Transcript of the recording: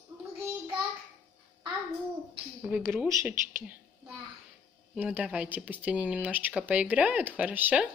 Буду играть огурки. В игрушечки? Да. Ну давайте, пусть они немножечко поиграют, хорошо?